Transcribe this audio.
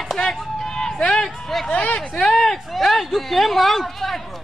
Six, six, six, six. Hey, you came out.